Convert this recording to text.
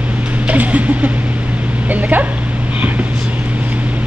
In the cup.